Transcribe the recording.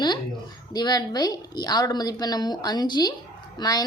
Divide by ஆரோட மதிப்பு என்ன? 5 மைனஸ்.